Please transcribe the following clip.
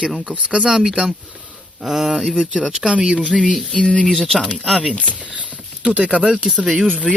Kierunkowskazami tam i wycieraczkami i różnymi innymi rzeczami. A więc tutaj kabelki sobie już.